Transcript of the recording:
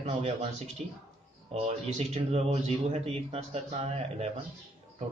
कितना हो गया 160, और ये 16 to the power 0 है तो ये कितना इसका कितना आया 11।